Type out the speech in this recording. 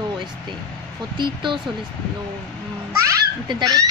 Fotitos o intentaré.